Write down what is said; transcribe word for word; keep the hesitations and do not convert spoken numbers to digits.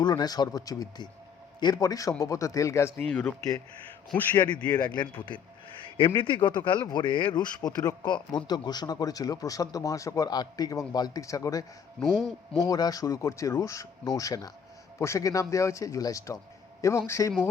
তুলনায় সর্বোচ্চ বৃদ্ধি। এরপরই সম্ভবত তেল গ্যাস নিয়ে ইউরোপকে হুঁশিয়ারি দিয়ে রাখলেন পুতিন। এমনিতেই গতকাল ভোরে রুশ প্রতিরক্ষা মন্ত্রক ঘোষণা করেছিল, প্রশান্ত মহাসাগর, আর্কটিক এবং বাল্টিক সাগরে নৌ মহড়া শুরু করছে রুশ নৌসেনা। পোশাকের নাম দেওয়া হয়েছে জুলাই স্টর্ম। এবং সেই মহড়া।